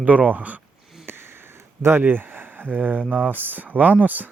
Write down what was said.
Дорогах. Далі у нас Ланос.